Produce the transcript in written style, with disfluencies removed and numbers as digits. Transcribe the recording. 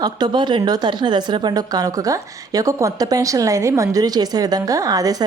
October 2వ తారీఖున దసరా పండుగ కానుకగా ఈ యొక్క కొత్త పెన్షన్లు అనేది మంజూరు చేసే విధంగా ఆదేశాలు.